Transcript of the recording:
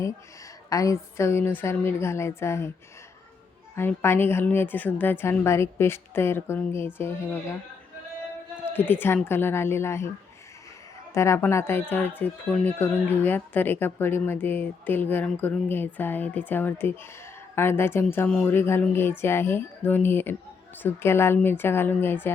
आणि चवीनुसार मीठ घालायचं आहे आणि पाणी घालून याचीसुद्धा छान बारीक पेस्ट तयार करून घ्यायची आहे. हे बघा किती छान कलर आलेला आहे. तर आपण आता याच्यावरची फोडणी करून घेऊयात. तर एका पळीमध्ये तेल गरम करून घ्यायचं आहे. त्याच्यावरती अर्धा चमचा मोहरी घालून घ्यायची आहे, 2 सुक्या लाल मिरच्या घालून घ्यायच्या.